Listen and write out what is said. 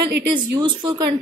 It is used for